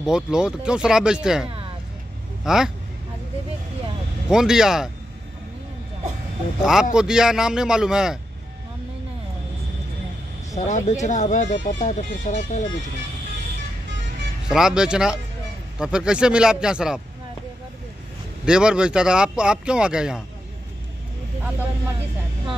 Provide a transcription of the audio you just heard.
बहुत लोग तो क्यों शराब बेचते हैं? हाँ? आज देवे किया है। कौन दिया है? आपको दिया है, नाम नहीं मालूम है? हम नहीं है। शराब बेचना अवैध है, पता है, तो फिर शराब पहले बेच रहे हैं? शराब बेचना तो फिर कैसे मिला आपके यहाँ शराब? देवर बेचता था। आप क्यों आ गए यहाँ? आप अपनी मर्जी से।